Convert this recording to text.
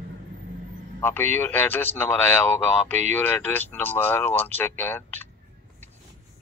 वहाँ पे your address number आया होगा, वहाँ पे your address number, 1 second.